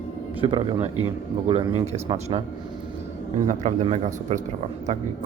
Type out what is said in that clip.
Przyprawione i w ogóle miękkie, smaczne. Więc naprawdę mega super sprawa. Taki.